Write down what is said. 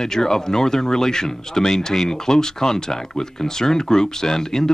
Manager of Northern Relations to maintain close contact with concerned groups and individuals.